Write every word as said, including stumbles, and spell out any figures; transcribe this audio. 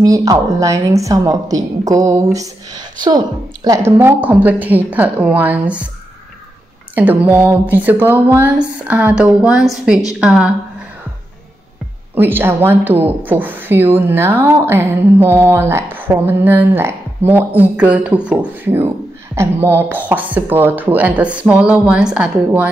Me outlining some of the goals. So like the more complicated ones and the more visible ones are the ones which are which I want to fulfill now and more like prominent, like more eager to fulfill and more possible to, and the smaller ones are the ones.